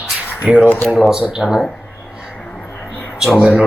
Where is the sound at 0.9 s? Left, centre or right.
Centre.